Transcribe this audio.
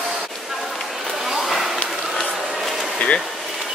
Here.